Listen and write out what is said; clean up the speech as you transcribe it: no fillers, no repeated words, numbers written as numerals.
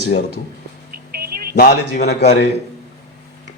ചേർത്തു. 4 ജീവനക്കാരെ.